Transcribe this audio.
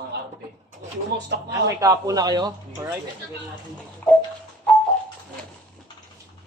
Arte. Lumang stock na. May kapo na kayo. Alright. Lagay natin dito.